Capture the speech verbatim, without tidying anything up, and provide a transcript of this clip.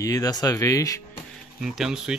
E dessa vez, Nintendo Switch.